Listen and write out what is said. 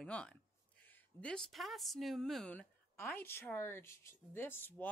On. This past new moon, I charged this